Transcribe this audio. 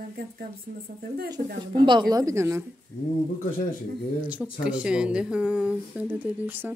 Qənd qabısında satırdı. Bunu bağla bir dənə. Bu qəşəng şeydir. Çox qəşəngdir. Hə, belə də deyirsən.